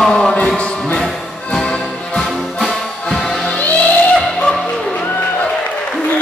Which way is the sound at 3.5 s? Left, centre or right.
Left.